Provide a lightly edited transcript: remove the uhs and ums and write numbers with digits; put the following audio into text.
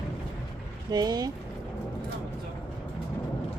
네.